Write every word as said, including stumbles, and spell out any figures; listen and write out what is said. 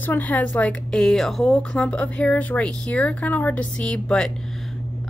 This one has like a whole clump of hairs right here. Kind of hard to see, but